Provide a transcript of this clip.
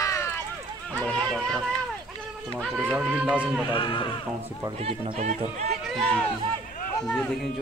बड़ा ही टाकरा। तो मैं आपको रिजल्ट भी लाजिम बता दूंगा कौन सी पार्टी कितना कबूतर जीती है। ये देखें जो।